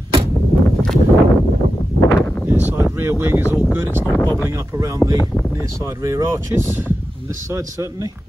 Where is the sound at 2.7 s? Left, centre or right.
Centre.